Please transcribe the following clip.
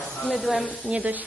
Z mydłem nie dość.